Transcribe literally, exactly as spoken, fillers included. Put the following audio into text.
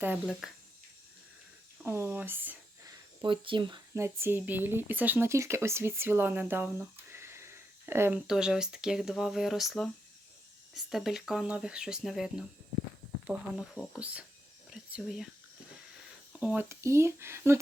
Стеблик. Ось. Потім на цій білій. І це ж вона тільки ось відцвіла недавно. Ем, Теж ось таких два виросло. Стебелька нових, щось не видно. Погано фокус працює. От, і, ну,